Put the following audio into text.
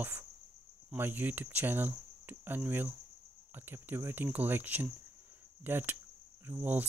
Of my YouTube channel to unveil a captivating collection that revolves.